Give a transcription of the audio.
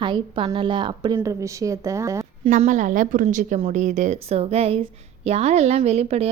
Height பண்ணலை அப்படின்ற விஷயத்த நம்மளால் புரிஞ்சிக்க முடியுது. ஸோ கைஸ், யாரெல்லாம் வெளிப்படையாக